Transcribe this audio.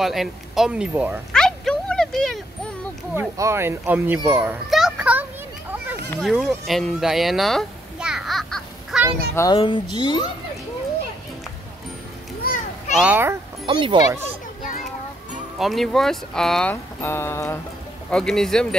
An omnivore. I don't want to be an omnivore. You are an omnivore. Don't call me an omnivore. You and Diana. Yeah. And Hamji are omnivores. Yeah. Omnivores are organisms.